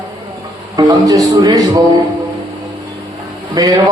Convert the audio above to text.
आमचे सुरेश भाऊ मेहरबान.